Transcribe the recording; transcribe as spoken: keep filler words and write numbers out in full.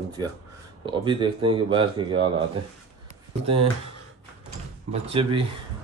गया। तो अभी देखते हैं कि बाहर के क्या हालात हैं। चलते हैं, बच्चे भी।